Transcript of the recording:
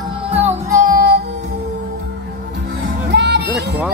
Guarda qua.